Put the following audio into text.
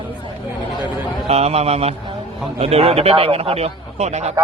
มามามา เดี๋ยวไปแบ่งกันคนเดียว โทษนะครับ